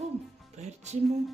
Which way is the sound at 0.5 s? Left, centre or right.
Right.